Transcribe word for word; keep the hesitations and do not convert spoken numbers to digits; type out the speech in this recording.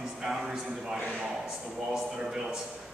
These boundaries and dividing walls, the walls that are built.